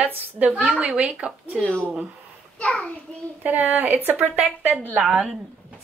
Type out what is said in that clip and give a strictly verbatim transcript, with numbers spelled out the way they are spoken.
That's the view we wake up to. Ta-da! It's a protected land.